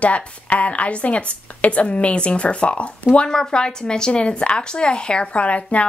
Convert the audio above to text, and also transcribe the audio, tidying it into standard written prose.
Depth, and I just think it's amazing for fall. One more product to mention, and it's actually a hair product. Now,